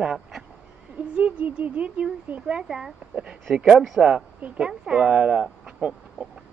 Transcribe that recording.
C'est quoi ça? C'est comme ça. C'est comme ça. Voilà.